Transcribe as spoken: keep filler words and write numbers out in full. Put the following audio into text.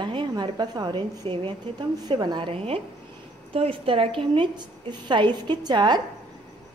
है। हमारे पास ऑरेंज सेवियां थे तो हम उससे बना रहे हैं। तो इस तरह के हमने इस साइज़ के चार।